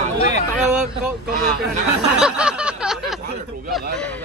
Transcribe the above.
打了我搞。